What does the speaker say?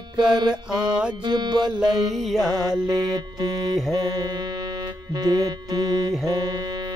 कर आज बलैया लेती है देती है।